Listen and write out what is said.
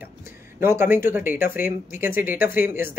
Now coming to the data frame, we can say data frame is